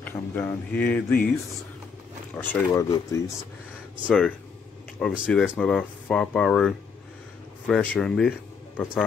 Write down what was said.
Come down here, these, I'll show you what I do with these. So obviously that's not a Fibaro flasher in there, but